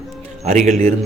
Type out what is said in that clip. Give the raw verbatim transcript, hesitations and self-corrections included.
அருகில் இருந்து.